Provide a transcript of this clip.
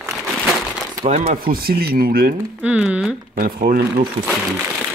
Zweimal Fusilli-Nudeln. Meine Frau nimmt nur Fusilli.